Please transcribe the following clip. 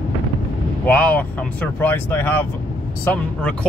Wow, I'm surprised I have some